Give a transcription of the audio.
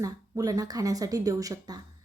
मुलांना खाण्यासाठी देऊ शकता.